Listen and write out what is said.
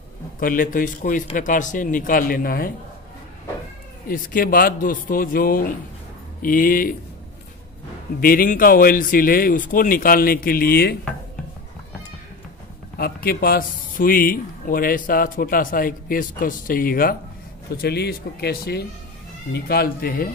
कर ले। तो इसको इस प्रकार से निकाल लेना है। इसके बाद दोस्तों जो ये बेरिंग का ऑयल सील है उसको निकालने के लिए आपके पास सुई और ऐसा छोटा सा एक पेचकस चाहिएगा। तो चलिए इसको कैसे निकालते हैं।